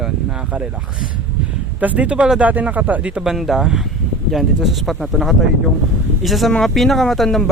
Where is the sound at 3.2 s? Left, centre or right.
Centre.